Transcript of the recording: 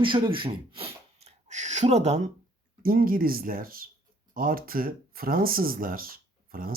Şöyle düşüneyim. Şuradan İngilizler artı Fransızlar.